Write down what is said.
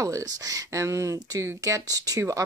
Hours to get to